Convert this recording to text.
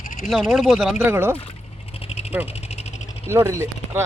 ಇಲ್ಲಿ ನಾವು ನೋಡ್ಬೋದು ರಂಧ್ರಗಳು. ಇಲ್ಲಿ ನೋಡ್ರಿ, ಇಲ್ಲಿ.